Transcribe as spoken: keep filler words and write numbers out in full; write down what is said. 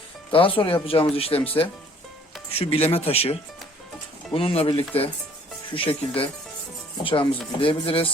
Daha sonra yapacağımız işlem ise şu bileme taşı. Bununla birlikte şu şekilde bıçağımızı bileyebiliriz.